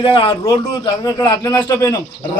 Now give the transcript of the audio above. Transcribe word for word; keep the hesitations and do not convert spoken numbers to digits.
ఆ రోడ్లు అక్కడ అట్లే నష్టపోయినాం.